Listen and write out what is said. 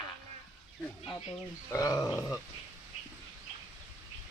Ate.